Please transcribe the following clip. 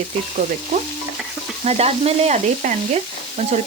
ಎತ್ತಿಟ್ಕೋಬೇಕು. ಅದಾದಮೇಲೆ ಅದೇ ಪ್ಯಾನ್ಗೆ ಒಂದು ಸ್ವಲ್ಪ.